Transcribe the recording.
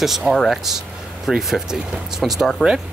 This RX 350. This one's dark red.